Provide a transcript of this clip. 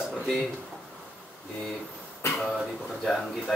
Seperti di pekerjaan kita.